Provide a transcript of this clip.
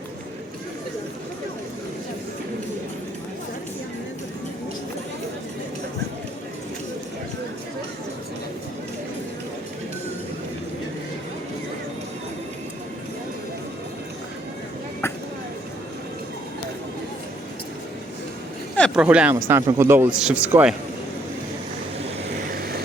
Прогуляємось напрямку до вулиці Шевської.